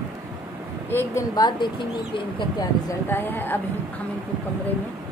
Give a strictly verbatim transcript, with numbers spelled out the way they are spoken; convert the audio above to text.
एक दिन बाद देखेंगे कि इनका क्या रिज़ल्ट आया है। अब हम इनको कमरे में।